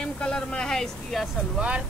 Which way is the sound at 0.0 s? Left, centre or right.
Centre.